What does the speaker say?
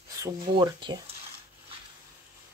С уборки.